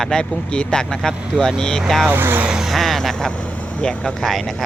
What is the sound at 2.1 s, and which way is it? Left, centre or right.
Speech, right.